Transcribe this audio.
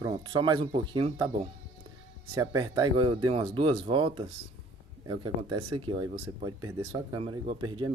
Pronto, só mais um pouquinho, tá bom. Se apertar igual eu dei umas duas voltas, é o que acontece aqui, ó. Aí você pode perder sua câmera igual eu perdi a minha.